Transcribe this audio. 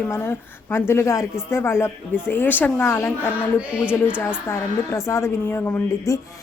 మన పంతులు గారికి ఇస్తే వాళ్ళు విశేషంగా అలంకరణలు పూజలు చేస్తారండి. ప్రసాద వినియోగం ఉండిద్ది.